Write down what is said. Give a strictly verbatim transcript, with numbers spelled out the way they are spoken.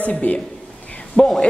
S B. Bom,